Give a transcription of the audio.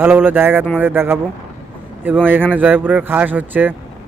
ভালো ভালো জায়গা তোমাদের দেখাবো। এবং এখানে জয়পুরের খাস হচ্ছে।